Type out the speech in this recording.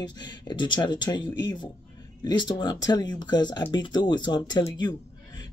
And to try to turn you evil. Listen to what I'm telling you because I've been through it, so I'm telling you.